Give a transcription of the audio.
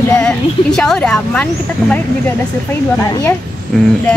Udah, insya Allah udah aman. Kita kemarin juga udah survei 2 kali ya.